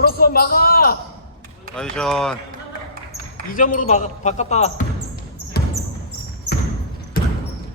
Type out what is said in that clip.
Plus one 막아. 나이션. 2점으로 바꿨다.